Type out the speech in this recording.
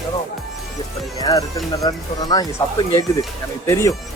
Adjust பண்ணிங்க. Return run சொன்னா இங்கே சத்தம் கேட்குது, எனக்கு தெரியும்.